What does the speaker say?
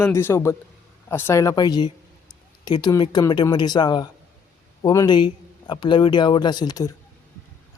नंदीसोबत असायला पाहिजे ते तुम्ही कमेंटमध्ये सांगा. व मंडळी, आपला व्हिडिओ आवडला असेल तर.